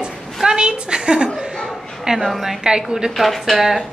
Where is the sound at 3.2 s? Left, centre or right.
Centre.